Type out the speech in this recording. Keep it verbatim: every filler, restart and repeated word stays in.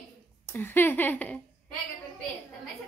Pega, Pepeta. Mas você